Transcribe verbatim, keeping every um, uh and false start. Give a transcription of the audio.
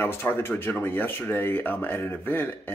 I was talking to a gentleman yesterday um, at an event,